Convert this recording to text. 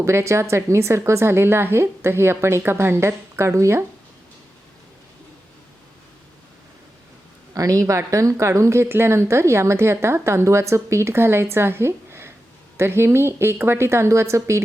खोबऱ्याच्या चटणीसारखं झालेलं आहे. तर हे आपण एका भांड्यात काढूया आणि वाटण काढून घेतल्यानंतर यामध्ये आता तांदूळाचं पीठ घालायचं आहे. तर हे मी 1 वाटी तांदूळाचं पीठ.